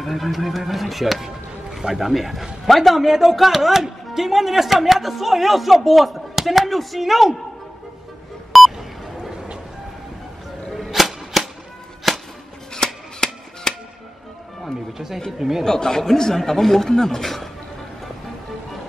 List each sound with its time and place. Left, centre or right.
0.0 s speech: centre
1.2 s speech: centre
3.1 s a woman's voice: centre
8.5 s beep: centre
11.0 s a sound: centre
12.1 s music: centre
12.7 s music: centre
15.3 s a woman's voice: centre
15.6 s speech: centre
17.2 s speech: centre